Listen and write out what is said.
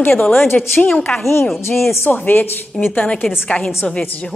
Guedolândia tinha um carrinho de sorvete, imitando aqueles carrinhos de sorvete de rua.